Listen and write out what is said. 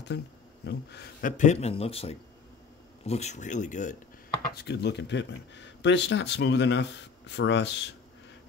Nothing? No. That Pitman looks really good. It's good looking Pitman. But it's not smooth enough for us.